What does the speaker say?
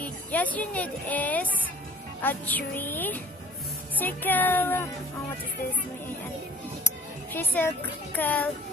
Just you need is a tree, circle, oh, what is this? Tree circle.